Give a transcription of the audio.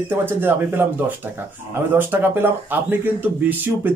দেখতে পাচ্ছেন যে আমি পেলাম 10 টাকা, আমি 10 টাকা পেলাম। আপনি কিন্তু বেশিও পেতে